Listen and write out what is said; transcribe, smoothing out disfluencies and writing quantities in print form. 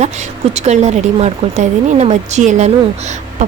ಕುಚ್ಚುಗಳನ್ನ ready ಮಾಡ್ಕೊಳ್ತಾ ಇದ್ದೀನಿ. ನಮ್ಮ ಅಜ್ಜಿ ಎಲ್ಲನೂ.